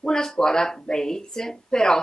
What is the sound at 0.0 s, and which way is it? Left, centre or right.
A woman's voice, centre.